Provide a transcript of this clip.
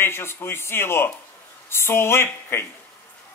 Человеческую силу с улыбкой.